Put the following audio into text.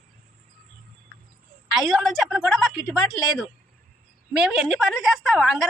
500 చెప్పిన కూడా మాకు గిట్టుబాటు లేదు. మేము ఎన్ని పనులు చేస్తాం?